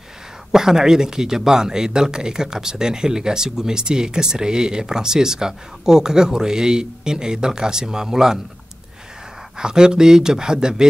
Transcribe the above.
Waxaana ciidankii Jabaan ay dalka ay ka qabsadeen xilligaasi gumaystihii ka sareeyey ee Faransiiska oo kaga horeeyey in ay dalkaasi maamulaan. Xaqiiqdii jabhadda.